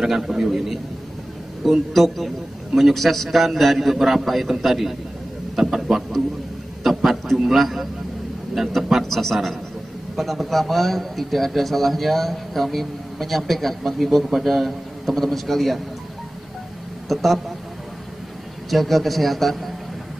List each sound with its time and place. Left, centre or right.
0.0 s a man's voice: centre
17.1 s a man's voice: centre
18.7 s a man's voice: centre